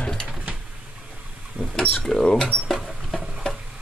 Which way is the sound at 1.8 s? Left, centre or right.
Centre.